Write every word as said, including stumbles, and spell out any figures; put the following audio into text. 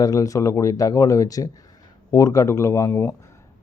சொல்லக்கூடிய தகவலை வச்சு ஊர்காட்டுக்குள்ளே வாங்குவோம்.